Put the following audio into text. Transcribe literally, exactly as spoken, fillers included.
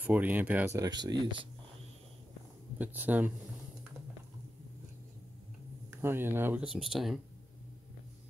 forty amp hours that actually is. But, um, oh yeah, no, we've got some steam.